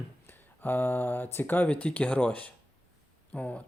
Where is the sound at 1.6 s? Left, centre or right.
Left.